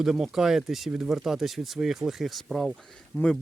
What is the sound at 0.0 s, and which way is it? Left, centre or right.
Speech, centre.